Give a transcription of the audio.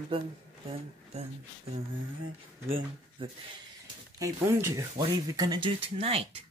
Hey Bonjour, what are we gonna do tonight?